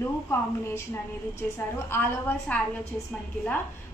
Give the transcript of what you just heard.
Blue combination అనేది ఇచ్చేసారు. All over sari వచ్చేసి మనకి ఇలా.